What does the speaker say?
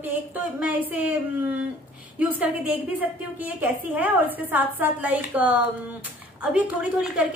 एक तो मैं इसे यूज करके देख भी सकती हूँ कि ये कैसी है, और इसके साथ साथ लाइक अभी थोड़ी थोड़ी करके।